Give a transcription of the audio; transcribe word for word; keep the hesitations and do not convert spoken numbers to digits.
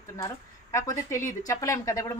చెప్తున్నారు. కాకపోతే తెలియదు, చెప్పలేము కదా. ఇప్పుడు.